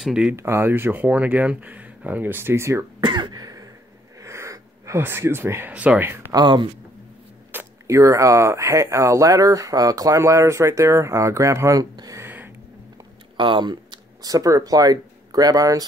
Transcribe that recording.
Indeed. Here's your horn again. I'm going to stay here. Oh, excuse me. Sorry. Your ladder, climb ladders right there. Grab hunt. Separate applied grab irons.